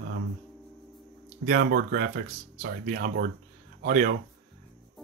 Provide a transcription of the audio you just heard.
The onboard graphics, sorry, the onboard audio.